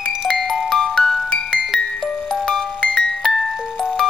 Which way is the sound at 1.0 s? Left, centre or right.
Centre.